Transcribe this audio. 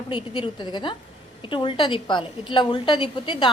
ఇటు తిరుగుతుంది కదా, ఇటు ఉల్టా తిప్పాలి. ఇట్లా ఉల్టా తిప్పితే.